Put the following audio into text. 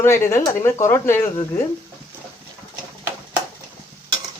ஃப்ளவனாய்டுகள், அதே மாதிரி கரோட்டினாய்டுகள் இருக்குது.